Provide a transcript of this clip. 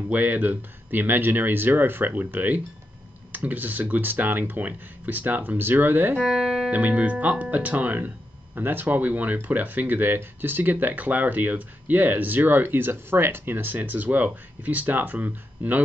Where the imaginary 0 fret would be. It gives us a good starting point. If we start from 0 there, then we move up a tone. And that's why we want to put our finger there, just to get that clarity of, yeah, 0 is a fret in a sense as well. If you start from no